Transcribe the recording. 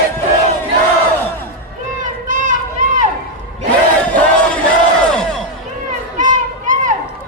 대통령!